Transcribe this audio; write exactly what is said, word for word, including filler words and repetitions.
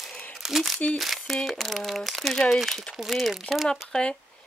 Ici, c'est euh, ce que j'avais j'ai trouvé bien après.